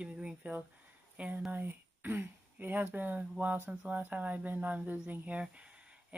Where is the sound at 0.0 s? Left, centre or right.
Centre.